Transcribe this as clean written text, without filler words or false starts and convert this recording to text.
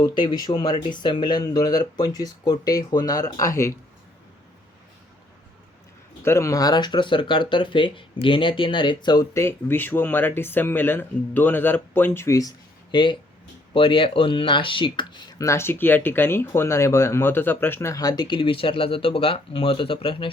चौथे विश्व मराठी संमेलन 2025 कोठे होणार आहे? तर महाराष्ट्र सरकारतर्फे घेण्यात येणारे चौथे विश्व मराठी संमेलन 2025 हे पर्याय अ नाशिक, नाशिक या ठिकाणी होणार आहे. बघा, महत्त्वाचा प्रश्न हा देखील विचारला जातो. बघा, महत्त्वाचा प्रश्न.